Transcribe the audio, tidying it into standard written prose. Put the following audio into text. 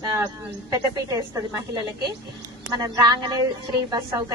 పెద్దపీట వేస్తుంది మహిళలకి. మనం రాగానే ఫ్రీ బస్ సౌకర్యం.